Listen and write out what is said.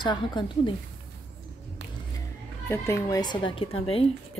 Tá arrancando tudo, hein? Eu tenho essa daqui também.